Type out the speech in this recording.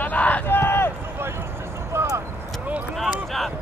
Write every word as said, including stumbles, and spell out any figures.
Przesuwaj, już przesuwaj!